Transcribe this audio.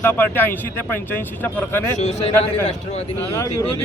Party 80 ते 85च्या फरकाने या शिवसेना आणि ठिकाणी. राष्ट्रवादीने युती केली.